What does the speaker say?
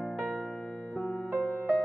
(no speech)